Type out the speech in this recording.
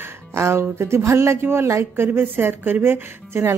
ଆଉ ଯଦି ଭଲ ଲାଗିବ, ଲାଇକ୍ କରିବେ, ସେୟାର କରିବେ, ଚ୍ୟାନେଲ୍।